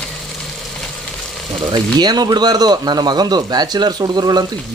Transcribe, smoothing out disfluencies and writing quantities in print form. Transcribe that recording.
ನೋಡಿದ್ರೆ ಏನು ಬಿಡಬಾರ್ದು ನನ್ನ ಮಗಂದು. ಬ್ಯಾಚುಲರ್ಸ್ ಹುಡುಗರುಗಳಂತೂ.